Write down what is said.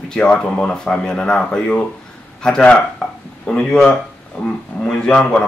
Kupitia watu ambao nafahamiana nao. Kwa hiyo hata unajua mwenzi wangu.